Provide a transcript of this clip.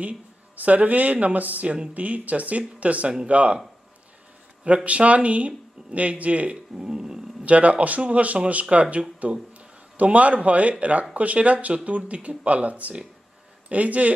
সর্বে নমস্যন্তি চ সিদ্ধ সঙ্গা। রক্ষানি, এই যে যারা অশুভ সংস্কার যুক্ত, তোমার ভয়ে রাক্ষসেরা চতুর্দিকে পালাচ্ছে। এই যে